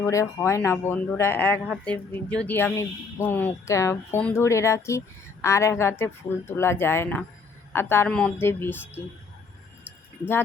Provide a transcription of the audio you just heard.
ধরে হয় না বন্ধুরা, এক হাতে যদি আমি ফোন ধরে রাখি আর এক হাতে ফুল তোলা যায় না, আর তার মধ্যে বৃষ্টি। যা।